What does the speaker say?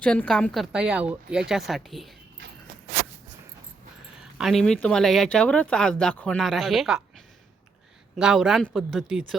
काम करता यावं याच्यासाठी. आणि मी तुम्हाला याच्यावरच आज दाखवणार आहे गावरान पद्धतीचं.